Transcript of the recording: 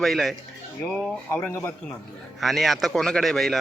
बैल आहे? यो औरंगाबादतून आणलेला. आणि आता कोणाकडे आहे बैल?